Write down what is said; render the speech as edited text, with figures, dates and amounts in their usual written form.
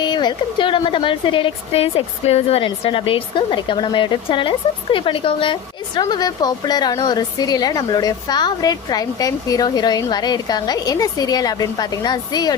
Welcome to நம்ம Tamil serial express. Exclusive and instant அப்டேட்ஸ்க்கு மறக்காம நம்ம யூடியூப் சேனலை சப்ஸ்கிரைப் பண்ணிக்கோங்க. இட்ஸ் ரொம்பவே பாப்புலரான ஒரு சீரியலை நம்மளுடைய favourite prime time hero heroine வர இருக்காங்க. என்ன சீரியல் அப்படின்னு பார்த்தீங்கன்னா, ஜி.